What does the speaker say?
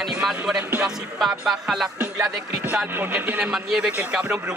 Animal, tú eres Jurassic Park, baja la jungla de cristal porque tienes más nieve que el cabrón Bruce.